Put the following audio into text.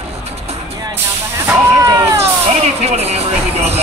Yeah, now the hammer. Oh, there goes. But he gets hit with a hammer as he goes.